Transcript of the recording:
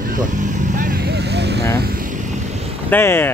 ทุกคน นะ แต่